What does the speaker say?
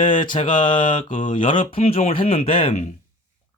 제가 그 여러 품종을 했는데.